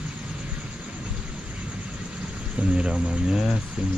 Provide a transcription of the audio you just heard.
Penyiramannya.